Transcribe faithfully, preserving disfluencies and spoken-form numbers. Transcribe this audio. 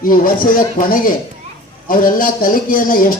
ಈ ವರ್ಷದ ಕೊನೆಗೆ ಅವರೆಲ್ಲ ಕಲಿಕೆಯನ್ನ ಎಷ್ಟು.